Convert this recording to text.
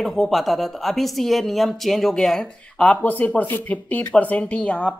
हो पाता था। तो अभी से ये नियम चेंज हो गया है, आपको सिर्फ और सिर्फ 50% ही यहाँ।